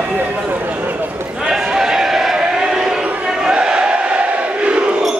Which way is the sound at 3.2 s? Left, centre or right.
Centre.